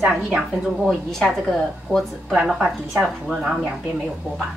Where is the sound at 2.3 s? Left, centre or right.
Centre.